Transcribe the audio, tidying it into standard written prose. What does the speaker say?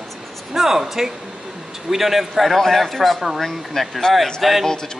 No, take. We don't have proper I don't have proper ring connectors. All right, because high voltage.